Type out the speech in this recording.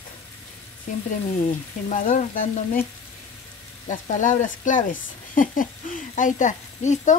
Siempre mi filmador dándome las palabras claves. Ahí está, listo.